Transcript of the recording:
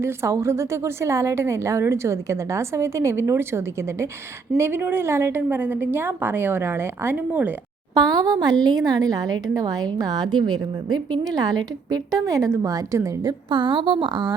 സൗഹൃദത്തെക്കുറിച്ച് ലാലേട്ടൻ എല്ലാവരോടും ചോദിക്കുന്നുണ്ട്. ആ സമയത്ത് നെവിനോട് ചോദിക്കുന്നുണ്ട്. നെവിനോട് ലാലേട്ടൻ പറയുന്നുണ്ട്, ഞാൻ പറയാം ഒരാളെ, അനുമോള് പാവമല്ലേ എന്നാണ് ലാലേട്ടന്റെ വായിൽ നിന്ന് ആദ്യം വരുന്നത്. പിന്നെ ലാലേട്ടൻ പെട്ടെന്ന് തന്നെ അത് മാറ്റുന്നുണ്ട്, പാവം.